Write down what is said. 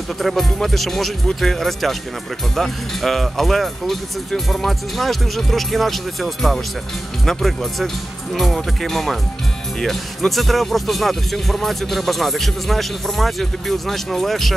То треба думати, що можуть бути розтяжки, наприклад. Да? Але коли ти цю інформацію знаєш, ти вже трошки інакше до цього ставишся. Наприклад, це, ну, такий момент є. Ну, це треба просто знати, всю інформацію треба знати. Якщо ти знаєш інформацію, тобі значно легше.